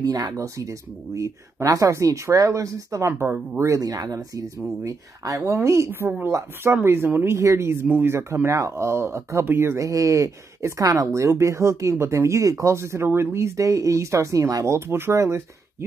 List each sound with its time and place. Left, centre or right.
0.0 s speech: right
4.8 s speech: right
5.9 s speech: right
7.3 s speech: right
9.8 s speech: right
14.9 s speech: right
15.1 s speech: right